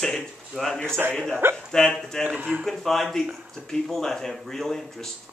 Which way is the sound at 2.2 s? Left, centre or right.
Right.